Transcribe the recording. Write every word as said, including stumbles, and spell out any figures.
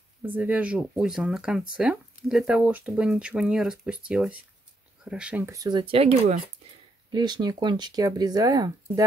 Завяжу узел на конце, для того, чтобы ничего не распустилось. Хорошенько все затягиваю. Лишние кончики обрезаю.